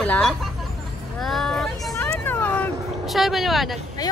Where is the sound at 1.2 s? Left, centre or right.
Centre.